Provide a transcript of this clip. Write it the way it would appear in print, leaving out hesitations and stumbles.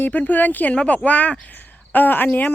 เพื่อนๆเขียนมาบอกว่า อันเนี้ย